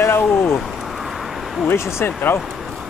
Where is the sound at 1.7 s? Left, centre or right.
Left.